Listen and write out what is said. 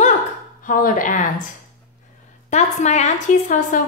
Look, hollered Ant. That's my auntie's house over.